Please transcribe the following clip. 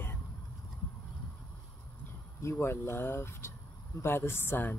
You are loved by the sun.